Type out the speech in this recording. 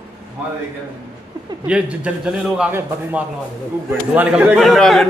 ये जले लोग आ गए बदबू मारने वाले। धुआं निकल।